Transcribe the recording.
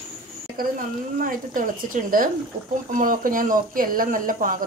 കറി നന്നായിട്ട് തിളച്ചിട്ടുണ്ട്. ഉപ്പും മുളകൊക്കെ ഞാൻ നോക്കി, എല്ലാം നല്ല പാകം.